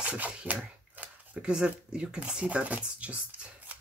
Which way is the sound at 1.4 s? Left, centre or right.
Right.